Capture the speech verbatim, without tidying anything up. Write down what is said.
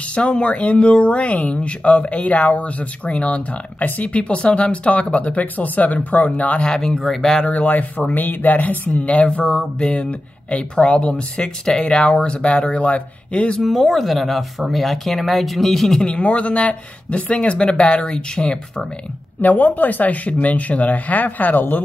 Somewhere in the range of eight hours of screen on time. I see people sometimes talk about the Pixel seven Pro not having great battery life. For me, that has never been a problem. Six to eight hours of battery life is more than enough for me. I can't imagine needing any more than that. This thing has been a battery champ for me. Now, one place I should mention that I have had a little